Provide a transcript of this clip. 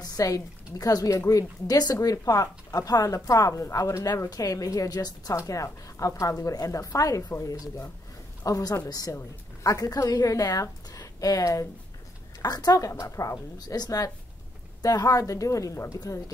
Say because we disagreed upon the problem, I would have never came in here just to talk it out. I probably would have ended up fighting 4 years ago over something silly. I could come in here now and I could talk out my problems. It's not that hard to do anymore because